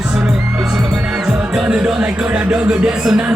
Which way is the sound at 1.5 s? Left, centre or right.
Centre.